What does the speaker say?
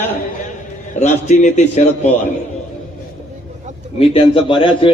राष्ट्रीय नेते शरद पवारने, मी त्यांचा बऱ्याच वेळ.